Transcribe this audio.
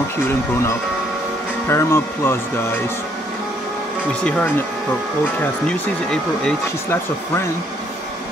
Cute and grown up. Paramount Plus, guys. We see her in her old cast. New season, April 8th. She slaps her friend.